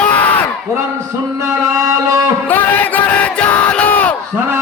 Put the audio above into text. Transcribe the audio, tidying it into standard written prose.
কোরআন সুন্নাহর আলো ঘরে ঘরে জালো। সারা।